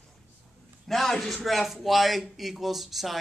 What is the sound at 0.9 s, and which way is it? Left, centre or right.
Speech, centre.